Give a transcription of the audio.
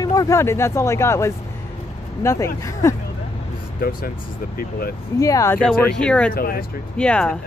Me more about it. And that's all I got was nothing. Docents is the people that Yeah, that were here at tell the history. Yeah.